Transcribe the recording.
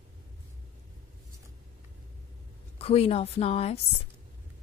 Queen of Knives.